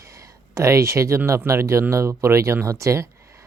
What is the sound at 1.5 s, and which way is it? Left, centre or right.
Speech, right.